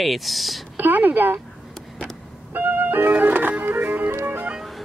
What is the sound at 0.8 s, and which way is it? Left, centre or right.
Speech, right.